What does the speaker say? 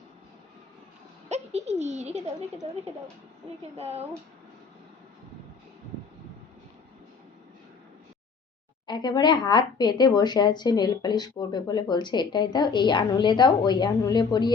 রেখে দাও, রেখে দাও, রেখে দাও, রেখে দাও। একেবারে হাত পেতে বসে আছে, নেল পালিশ পরবে বলে বলছে এটাই দাও, এই আঙুলে দাও, ওই আঙুলে পরিয়ে।